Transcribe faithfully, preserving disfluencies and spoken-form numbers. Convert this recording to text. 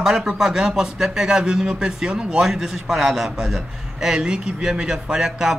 Trabalho propaganda, posso até pegar views no meu P C. Eu não gosto dessas paradas, rapaziada. É link via Mediafire e acabou.